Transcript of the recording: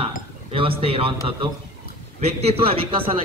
ವ್ಯವಸ್ಥೆ ಇರುವಂತದ್ದು. ವ್ಯಕ್ತಿತ್ವ ವಿಕಸನ.